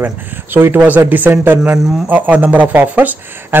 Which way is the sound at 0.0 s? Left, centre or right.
Right.